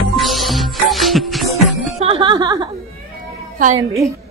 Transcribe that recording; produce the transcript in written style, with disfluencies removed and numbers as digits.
Hi అండి.